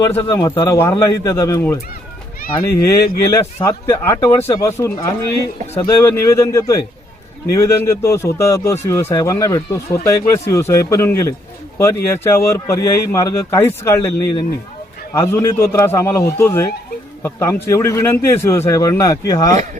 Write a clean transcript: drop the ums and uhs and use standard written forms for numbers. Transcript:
वर्षाचा म्हातारा वारलाही त्या दम्यामुळे. आणि हे गेल्या 7 ते 8 वर्षापासून आम्ही सदैव निवेदन देतोय, निवेदन देतो, स्वतः जातो, सीओ साहेबांना भेटतो. स्वतः एक वेळेस सीओ साहेब पण येऊन गेले, पण याच्यावर पर्यायी मार्ग काहीच काढलेला नाही त्यांनी. अजूनही तो त्रास आम्हाला होतोच आहे. फक्त आमची एवढी विनंती आहे सीओ साहेबांना की हा.